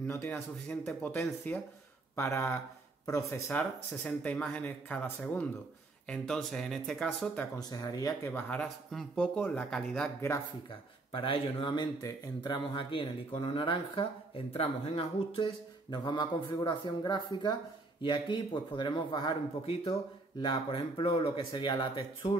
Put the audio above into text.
No tiene la suficiente potencia para procesar 60 imágenes cada segundo. Entonces, en este caso, te aconsejaría que bajaras un poco la calidad gráfica. Para ello, nuevamente, entramos aquí en el icono naranja, entramos en ajustes, nos vamos a configuración gráfica y aquí pues podremos bajar un poquito, por ejemplo, lo que sería la textura.